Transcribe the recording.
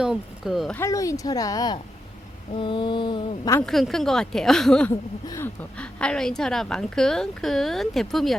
그 할로윈 철화 만큼 큰 것 같아요. 할로윈 철화만큼 큰 대품이.